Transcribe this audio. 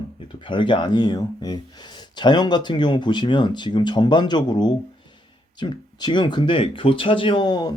또 별게 아니에요. 예. 자연 같은 경우 보시면 지금 전반적으로 지금 근데 교차 지원.